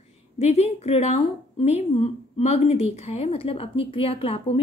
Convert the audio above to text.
विभिन्न क्रीड़ाओं में मग्न देखा है, मतलब अपनी क्रियाकलापों में।